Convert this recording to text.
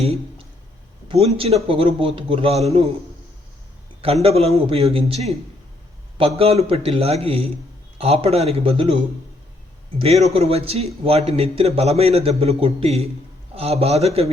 పూంచిన పొగరుబోతు గుర్రాలను కండబలం ఉపయోగించి పగ్గాలు పట్టి లాగి ఆపడానికి బదులు వేరొకరు వచ్చి వాటి నెత్తిన బలమైన దెబ్బలు కొట్టి ఆ బాధ.